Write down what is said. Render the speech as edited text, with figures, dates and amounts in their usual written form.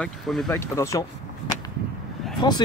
Premier pack, attention. Français.